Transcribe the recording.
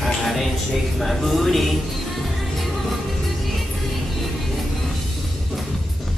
I didn't shake my booty.